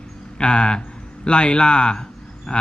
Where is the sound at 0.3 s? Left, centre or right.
Left.